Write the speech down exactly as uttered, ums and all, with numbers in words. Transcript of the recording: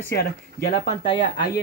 Ya la pantalla ahí.